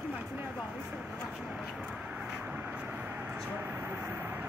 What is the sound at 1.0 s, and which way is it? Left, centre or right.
Speech, centre.